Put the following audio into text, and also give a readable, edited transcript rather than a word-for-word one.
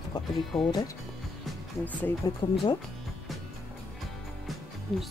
Forgot to record it. We'll see when it comes up. You